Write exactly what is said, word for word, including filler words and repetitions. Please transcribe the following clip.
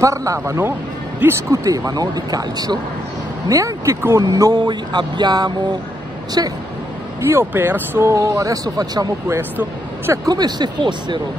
Parlavano, discutevano di calcio, neanche con noi abbiamo, cioè, io ho perso, adesso facciamo questo, cioè come se fossero.